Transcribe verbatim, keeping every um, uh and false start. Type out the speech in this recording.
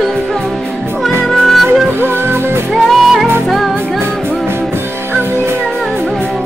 From when all your promises are gone? I'm the